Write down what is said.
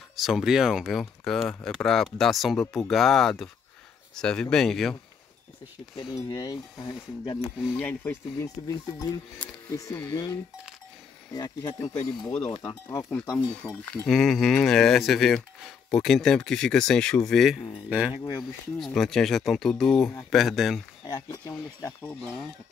Sombreão, viu? É pra dar sombra pro gado. Serve bem, viu? Essa chiqueirinha velho, esse gado não comia, ele foi subindo, subindo, subindo e subindo. E aqui já tem um pé de boldo, ó, tá? Ó como tá murcho, ó, o bichinho. Uhum, é, você vê. Pouquinho tempo que fica sem chover, né? O bichinho, As plantinhas já estão tudo perdendo. Aí aqui tinha um desse da flor branca.